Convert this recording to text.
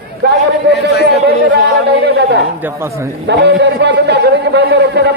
సహకరించేసి బయలుదేరాలండి ఐదో జత. ఏం చెప్పాల్సింది? సమయం సరిపోతుంది. అక్కడి నుంచి బయలుదేరి.